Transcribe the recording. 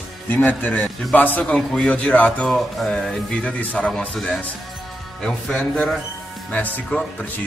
Di mettere il basso con cui ho girato il video di Sarah Wants to Dance. È un Fender Messico, preciso.